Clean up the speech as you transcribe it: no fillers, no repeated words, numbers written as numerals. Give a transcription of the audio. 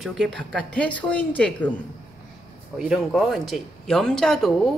쪽에 바깥에 소인제금 뭐 이런 거, 이제 염자도